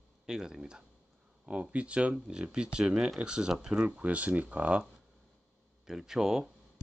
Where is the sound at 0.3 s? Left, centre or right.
Centre.